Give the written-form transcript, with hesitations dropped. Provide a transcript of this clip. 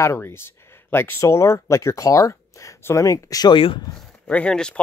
Batteries, like solar, like your car. So let me show you right here in this